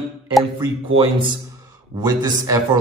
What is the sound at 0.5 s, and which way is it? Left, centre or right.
A man's voice, right.